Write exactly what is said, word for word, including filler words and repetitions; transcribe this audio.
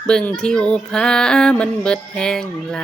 เบิ่งทิวผามันเบิดแฮงหล